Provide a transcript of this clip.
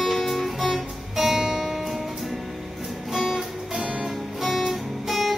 (no speech)